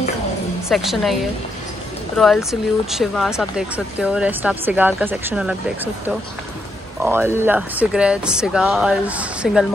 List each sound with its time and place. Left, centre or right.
0.7 s speech: centre
7.0 s speech: centre